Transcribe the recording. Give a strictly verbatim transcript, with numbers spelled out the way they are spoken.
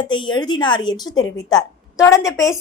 எழுதினார் என்று தெரிவித்தார். தொடர்ந்து பேசிய.